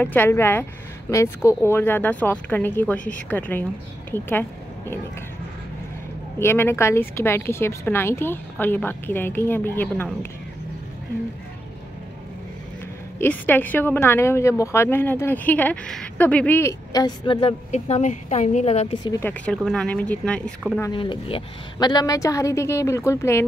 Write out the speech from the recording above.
चल रहा है, मैं इसको और ज़्यादा सॉफ्ट करने की कोशिश कर रही हूँ, ठीक है। ये देखें, ये मैंने कल इसकी बैट की शेप्स बनाई थी और ये बाकी रह गई हैं, अभी ये बनाऊंगी। इस टेक्सचर को बनाने में मुझे बहुत मेहनत लगी है, कभी भी मतलब इतना मैं टाइम नहीं लगा किसी भी टेक्सचर को बनाने में जितना इसको बनाने में लगी है। मतलब मैं चाह रही थी कि ये बिल्कुल प्लेन।